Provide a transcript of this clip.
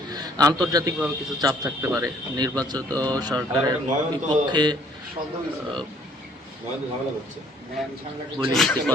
আন্তর্জাতিকভাবে কিছু চাপ থাকতে পারে নির্বাচিত সরকারের বিপক্ষে বলি।